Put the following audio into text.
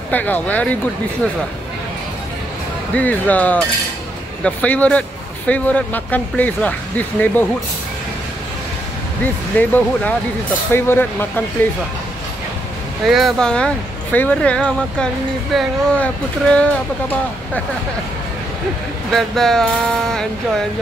Pack ah, very good business lah. This is the favorite makan place lah. This neighborhood. This neighborhood ah, this is the favorite makan place lah. Ya bang ah, favorite lah makan ini bang. Oh Putra, apa khabar? Best best ah, enjoy enjoy.